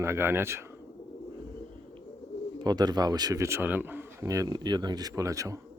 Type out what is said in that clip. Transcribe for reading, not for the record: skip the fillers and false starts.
Naganiać. Poderwały się wieczorem. Nie, jeden gdzieś poleciał.